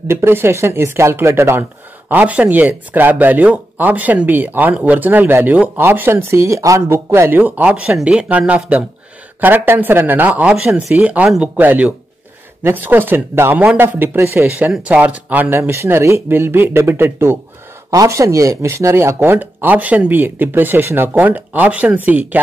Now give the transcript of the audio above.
Depreciation is calculated on? Option A, scrap value. Option B, on original value. Option C, on book value. Option D, none of them. Correct answer என்னன்னா option C, on book value. Next question, the amount of depreciation charge on a machinery will be debited to? Option A, machinery account. Option B, depreciation account. Option C,